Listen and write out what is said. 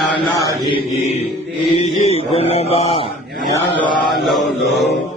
နဌိတိ တည်ရှိခုနှစ်ပါး များစွာလုံးစုံ။